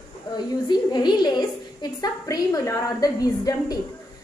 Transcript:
Using very less, it's a premolar or the wisdom teeth.